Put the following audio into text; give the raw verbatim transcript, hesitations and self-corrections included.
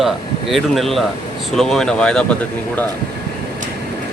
ఏడు నెలల సులభమైన వాయిదా పద్ధతిని కూడా.